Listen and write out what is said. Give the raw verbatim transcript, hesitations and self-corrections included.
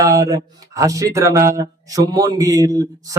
Harshit Rana, Shubman Gill.